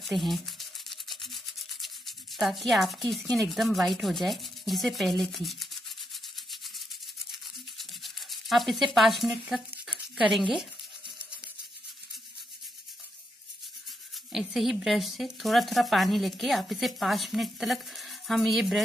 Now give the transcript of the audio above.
हैं ताकि आपकी स्किन एकदम वाइट हो जाए जिसे पहले थी। आप इसे 5 मिनट तक करेंगे। ऐसे ही ब्रश से थोड़ा थोड़ा पानी लेके आप इसे 5 मिनट तक हम ये ब्रश।